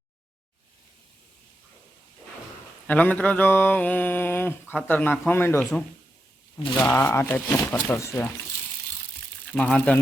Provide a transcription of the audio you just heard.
Hello મિત્રો, જો હું ખાતર નાખવા માંડ્યો છું અને જો આ ટાઈપનું ખાતર છે મહાધન.